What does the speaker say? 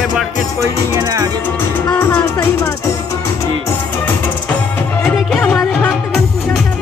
बढ़ के कोई नहीं है ना आगे। हाँ हाँ, सही बात है। जी। ये देखिए हमारे भक्तगण पूजा कर।